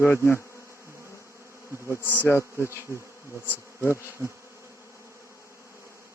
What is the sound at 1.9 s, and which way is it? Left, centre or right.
Bee, left.